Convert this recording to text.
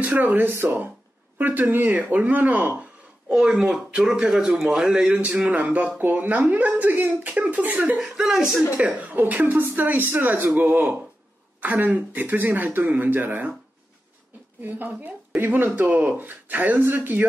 철학을 했어. 그랬더니 얼마나 뭐 졸업해가지고 뭐 할래 이런 질문 안 받고 낭만적인 캠퍼스를 떠나기 싫대. 캠퍼스 떠나기 싫어가지고 하는 대표적인 활동이 뭔지 알아요? 유학이요? 이분은 또 자연스럽게 유학.